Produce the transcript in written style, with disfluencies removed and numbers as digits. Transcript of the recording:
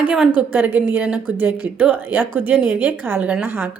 ಹಾಗೆ ಒಂದು ಕುಕ್ಕರ್ಗೆ ನೀರನ್ನು ಕುದಿಯೋಕ್ಕಿಟ್ಟು ಆ ಕುದಿಯೋ ನೀರಿಗೆ ಕಾಳುಗಳನ್ನ ಹಾಕಿ.